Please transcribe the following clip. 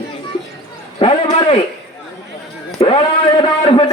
తదుపరి 7వ.